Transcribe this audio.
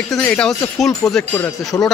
দেখতেছেন এটা হচ্ছে ফুল প্রজেক্ট করে রাখছে, 16টা।